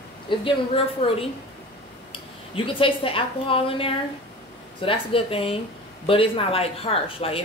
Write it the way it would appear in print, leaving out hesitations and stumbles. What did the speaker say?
It's getting real fruity. You can taste the alcohol in there, so that's a good thing. But it's not like harsh. Like, it